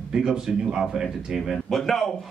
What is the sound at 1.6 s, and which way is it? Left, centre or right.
Speech, centre.